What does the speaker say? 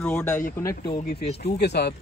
Road है, ये connect होगी फेज 2 के साथ।